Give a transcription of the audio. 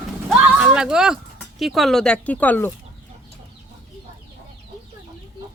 আল্লাহ গো, কি করলো দেখ, কি করলো।